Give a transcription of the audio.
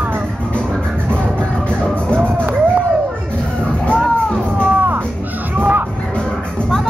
Що?